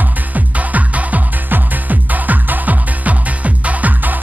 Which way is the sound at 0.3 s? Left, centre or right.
Right.